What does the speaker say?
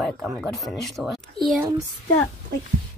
I'm gonna finish the rest. Yeah, I'm stuck. Like.